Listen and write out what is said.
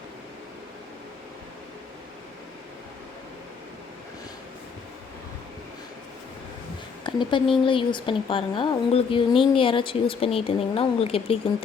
கண்டிப்பாக நீங்களும் யூஸ் பண்ணி பாருங்கள். உங்களுக்கு நீங்கள் யாராச்சும் யூஸ் பண்ணிகிட்டு இருந்தீங்கன்னா உங்களுக்கு எப்படி இருக்குன்னு.